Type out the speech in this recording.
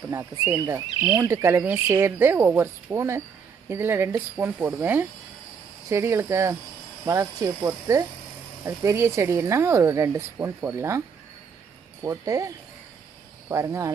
புண்ணாக்கு சேர்ந்த 3 கலவையும் சேர்ந்து ஒவ்வொரு ஸ்பூனு, இதில் 2 ஸ்பூன் போடுவேன். செடிகளுக்கு வளர்ச்சியை பொறுத்து, அது பெரிய செடின்னா ஒரு 2 ஸ்பூன் போடலாம். போட்டு பாருங்கள்.